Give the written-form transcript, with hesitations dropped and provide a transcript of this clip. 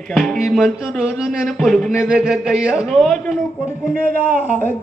ఈ మంచం రోజు నేను పడుకునేదే కక్కయ్యా. రోజు నువ్వు పడుకునేదా?